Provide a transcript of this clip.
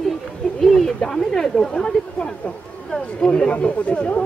いい、ダメだよ、どこまで来んと。トイレのとこでしょ。